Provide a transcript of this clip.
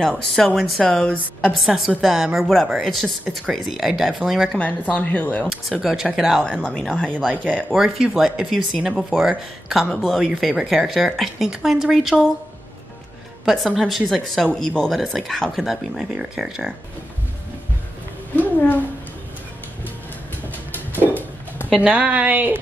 So-and-so's obsessed with them or whatever. It's crazy. I definitely recommend. It's on Hulu. So go check it out and let me know how you like it. Or if you've seen it before, comment below your favorite character. I think mine's Rachel, but sometimes she's like so evil that it's like, how could that be my favorite character? Good night.